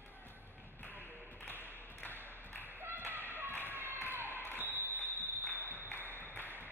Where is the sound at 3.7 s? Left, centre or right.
Right.